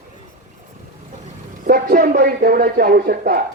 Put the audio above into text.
सक्षम बैल ठेवण्याची आवश्यकता.